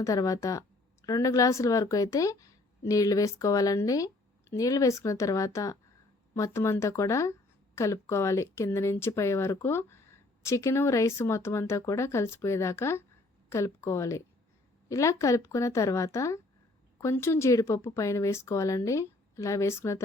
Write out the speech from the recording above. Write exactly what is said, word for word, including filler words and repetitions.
తర్వాత రెండు గ్లాసుల వరకు అయితే నీళ్లు వేసుకోవాలండి. నీళ్లు వేసుకున్న తర్వాత మొత్తం అంతా కూడా కలుపుకోవాలి. కింద నుంచి పై వరకు చికెను రైస్ మొత్తం అంతా కూడా కలిసిపోయేదాకా కలుపుకోవాలి. ఇలా కలుపుకున్న తర్వాత కొంచెం జీడిపప్పు పైన వేసుకోవాలండి. ఇలా వేసుకున్న.